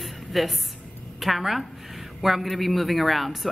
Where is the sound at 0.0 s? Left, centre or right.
Centre.